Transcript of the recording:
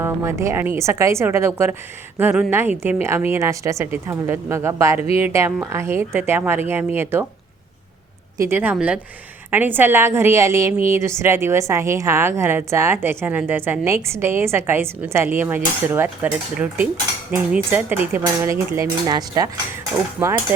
मध्ये आणि सकाळीच एवढ्या लवकर घरून ना इथे आम्ही नाश्त्यासाठी थांबलो. बघा, बारवी डॅम आहे, तर त्या मार्गे आम्ही येतो, तिथे थांबलो. आणि चला, घरी आली आहे मी. दुसरा दिवस आहे हा घराचा. त्याच्यानंतरचा नेक्स्ट डे सकाळीच झाली आहे माझी सुरुवात परत रुटीन नेहमीचं. तर इथे बनवायला घेतलं आहे मी नाश्ता, उपमा. तर.